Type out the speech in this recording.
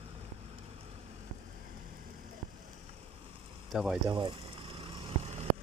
Давай, давай.